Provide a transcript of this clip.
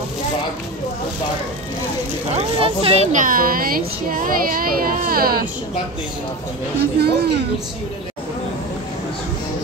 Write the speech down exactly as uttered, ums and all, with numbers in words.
Oh, that's very nice. Yeah, yeah, yeah. Mm-hmm.